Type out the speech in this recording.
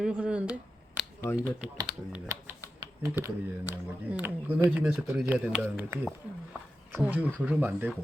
흐르는데? 아, 이제 뚝뚝 떨어지네. 이렇게 떨어져야 된다는 거지. 응. 끊어지면서 떨어져야 된다는 거지. 줄줄 흐르면 안 되고.